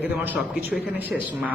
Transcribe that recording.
তোমার সবকিছু এখানে শেষ? মা।